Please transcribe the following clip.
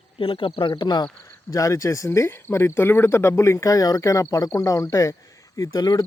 కీలక ప్రకటన జారీ చేసింది. మరి తొలి విడత డబ్బులు ఇంకా ఎవరికైనా పడకుండా ఉంటే ఈ తొలి విడత